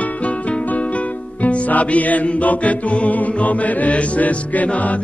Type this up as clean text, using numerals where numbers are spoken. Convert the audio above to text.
Sabiendo que tú no mereces que nadie.